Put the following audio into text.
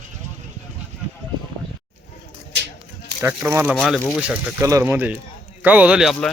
Tractor मधला माल आहे, बघू शकता कलर मध्ये. का भाव झाली आपला?